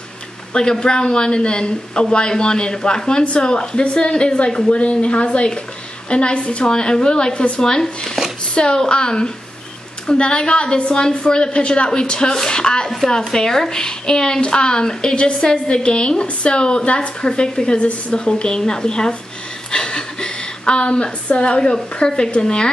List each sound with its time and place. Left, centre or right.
0.5 s a woman's voice: left